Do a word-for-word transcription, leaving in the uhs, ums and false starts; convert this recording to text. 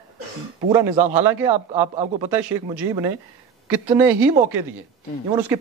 पूरा निज़ाम। हालांकि आप, आप आपको पता है शेख मुजीब ने कितने ही मौके दिए, इवन उसके।